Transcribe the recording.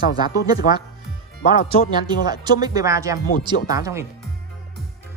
Sau giá tốt nhất cho các bác. Bác nào chốt nhắn tin điện thoại chốt mic B3 cho em 1.800.000.